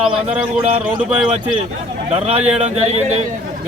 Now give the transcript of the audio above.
అందరం కూడా రోడ్డుపై వచ్చి ధర్నా చేయడం జరిగింది.